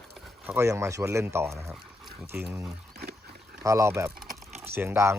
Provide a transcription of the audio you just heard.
เขาก็ยังมาชวนเล่นต่อนะครับ จริงๆ ถ้าเราแบบเสียงดัง